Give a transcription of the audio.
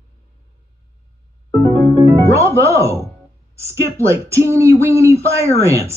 Bravo! Skip like teeny weeny fire ants.